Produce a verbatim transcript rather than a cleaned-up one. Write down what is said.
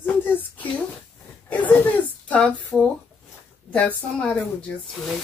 Isn't this cute? Isn't this thoughtful that somebody would just make